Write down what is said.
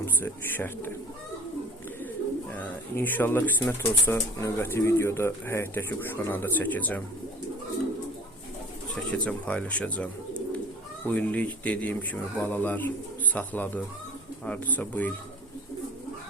Hamısı şərtdir. İnşallah qismət olsa növbəti videoda həyətdəki quşxanada çəkəcəm. Çəkəcəm, paylaşacağam. Bu illik dediyim kimi balalar saxladı. Hardasa bu il.